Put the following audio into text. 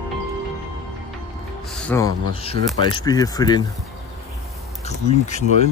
So, mal ein schönes Beispiel hier für den grünen Knollen.